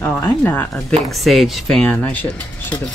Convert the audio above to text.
Oh, I'm not a big sage fan. I should have